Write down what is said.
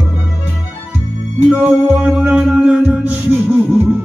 너와 나는 친구.